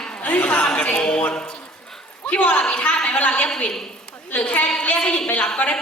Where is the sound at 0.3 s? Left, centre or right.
Left.